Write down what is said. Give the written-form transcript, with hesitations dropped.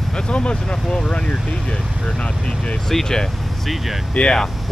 That's almost enough oil to run your TJ, or not TJ. But CJ. CJ. Yeah.